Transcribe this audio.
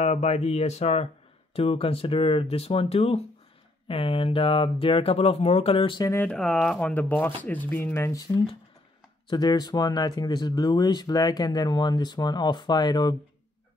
by the ESR to consider this one too. And there are a couple of more colors in it. On the box it's been mentioned. So there's one, I think this is bluish black, and then one, this one off-white or